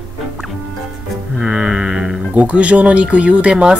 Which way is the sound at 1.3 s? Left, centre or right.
Centre.